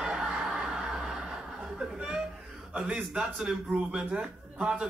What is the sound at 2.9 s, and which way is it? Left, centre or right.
A man's voice, centre.